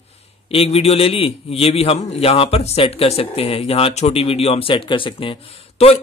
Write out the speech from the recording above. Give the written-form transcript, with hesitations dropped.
एक वीडियो ले ली, ये भी हम यहाँ पर सेट कर सकते हैं, यहाँ छोटी वीडियो हम सेट कर सकते हैं। तो।